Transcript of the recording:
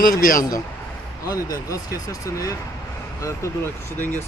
Bir anda. Aniden gaz kesersen eğer ayakta duran kişi dengesi.